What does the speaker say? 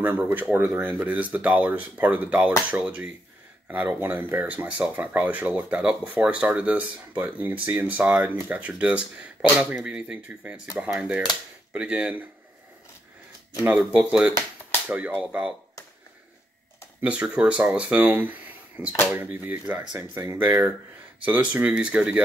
Remember which order they're in, but it is the Dollars, part of the Dollars trilogy, and I don't want to embarrass myself, and I probably should have looked that up before I started this, but you can see inside, and you've got your disc. Probably not going to be anything too fancy behind there, but again, another booklet, tell you all about Mr. Kurosawa's film. It's probably going to be the exact same thing there. So those two movies go together.